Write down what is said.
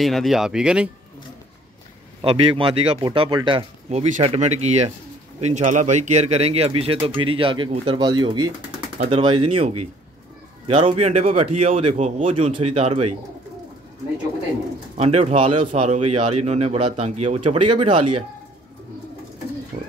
इन्हों दी आप ही के नहीं। अभी एक मादी का पोटा पलटा है, वो भी सेटमेंट की है। तो इंशाल्लाह भाई केयर करेंगे अभी से, तो फिर ही जाके कबूतरबाजी होगी, अदरवाइज़ नहीं होगी। यार वो भी अंडे पर बैठी है, वो देखो वो जोनसरी तार भाई। नहीं चुकते नहीं। अंडे उठा ले सारों के यार, इन्होंने बड़ा तंग किया। वो चपड़ी का भी उठा लिया।